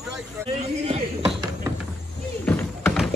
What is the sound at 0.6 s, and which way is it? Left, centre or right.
Speech, right.